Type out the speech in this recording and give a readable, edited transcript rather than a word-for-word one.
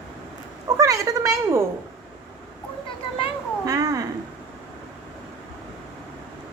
ওখানে এটা তো ম্যাঙ্গো। কোনটা তো ম্যাঙ্গো? হ্যাঁ।